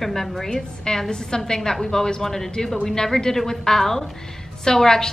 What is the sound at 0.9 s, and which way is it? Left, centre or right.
A woman's voice, centre.